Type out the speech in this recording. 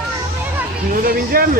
Buna da binecek mi?